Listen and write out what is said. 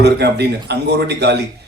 இருக்கேன் அப்படின்னு. அங்கே ஒரு வாட்டி காலி.